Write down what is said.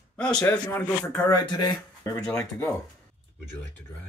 Well, Chef, you want to go for a car ride today? Where would you like to go? Would you like to drive?